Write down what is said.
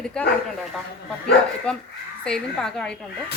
എടുക്കാറായിട്ടുണ്ട് കേട്ടോ. പപ്പി ഇപ്പം സെയിലിന് പാകമായിട്ടുണ്ട്.